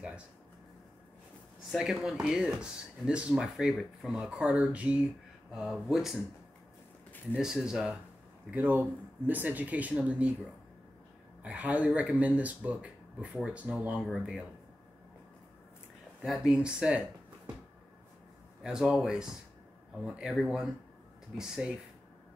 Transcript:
Guys. Second one is, and this is my favorite, from Carter G. Woodson. And this is the good old Miseducation of the Negro. I highly recommend this book before it's no longer available. That being said, as always, I want everyone to be safe.